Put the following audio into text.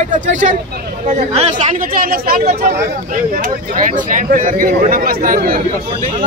స్టాండ్కి వచ్చేయండి, స్టాండ్కి వచ్చేయండి.